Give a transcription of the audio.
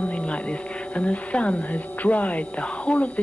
Something like this, and the sun has dried the whole of this.